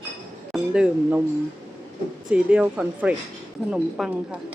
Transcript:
น้ำดื่มนม ซีเรียลคอนเฟลกขนมปังค่ะ